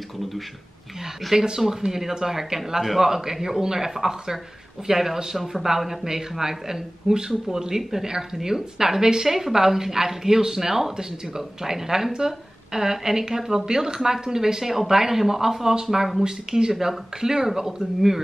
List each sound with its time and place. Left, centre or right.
1.3 s speech: centre
16.7 s speech: centre